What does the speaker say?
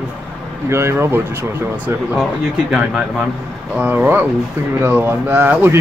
You got any, Rob, or do you just want to do one separately? Oh, you keep going, mate, at the moment. All right, we'll think of another one. Looking